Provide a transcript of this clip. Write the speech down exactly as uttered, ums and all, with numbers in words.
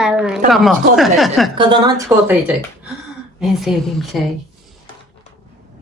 Tamam. Çikolata yiyecek. Kazanan çikolata yiyecek. En sevdiğim şey.